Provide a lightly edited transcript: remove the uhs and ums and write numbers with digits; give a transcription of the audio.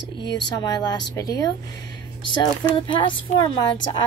You saw my last video. So for the past 4 months,